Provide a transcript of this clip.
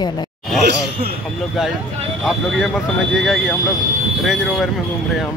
और हम लोग गाइस, आप लोग ये मत समझिएगा कि हम लोग रेंज रोवर में घूम रहे हैं। हम।